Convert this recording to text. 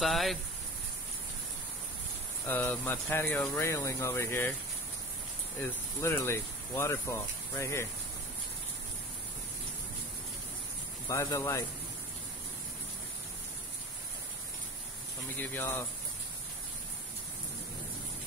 Side of my patio railing over here is literally waterfall right here by the light. Let me give y'all.